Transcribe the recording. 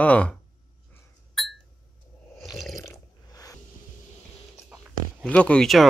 루다코 여기 있잖아.